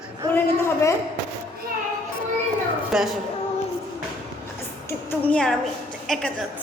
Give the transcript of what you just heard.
তুলে নিতে হবে। আসো, আজকে তুমি আর আমি একা যাচ্ছি।